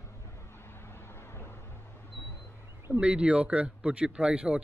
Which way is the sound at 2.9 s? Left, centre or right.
Centre.